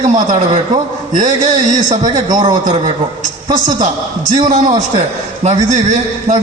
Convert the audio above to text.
ಮಾತಾಡಬೇಕು, ಹೇಗೆ ಈ ಸಭೆಗೆ ಗೌರವ ತರಬೇಕು. ಪ್ರಸ್ತುತ ಜೀವನನೂ ಅಷ್ಟೇ, ನಾವಿದ್ದೀವಿ ನಾವು.